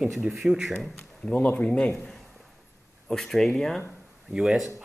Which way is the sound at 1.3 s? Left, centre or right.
Left.